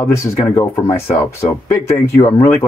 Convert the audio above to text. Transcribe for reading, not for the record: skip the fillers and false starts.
This is going to go for myself. So big thank you. I'm really glad.